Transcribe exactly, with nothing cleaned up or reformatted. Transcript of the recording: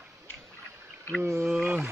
うー。